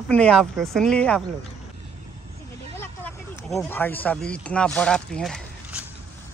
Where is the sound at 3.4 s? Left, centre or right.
Centre.